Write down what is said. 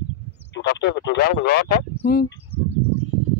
Mtafute vitu zangu zote.